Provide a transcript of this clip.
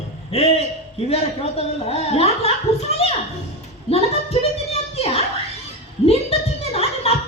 ಏ, ಕಿವ್ಯಾರ ಕೇಳ್ತಾವಿಲ್ಲ? ಯಾಕ್ಲಾ ಕುರ್ಸಾಲ್ಯ, ನನಗ ತಿಳಿತೀನಿ ಅಂತೀಯ? ನಿಂದ ತಿಂದಿನ ನಿನ್ನ.